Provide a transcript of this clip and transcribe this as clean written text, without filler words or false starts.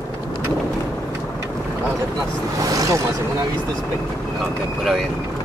Vamos a hacer unas tomas en una vista espectacular. Ok, pura vida.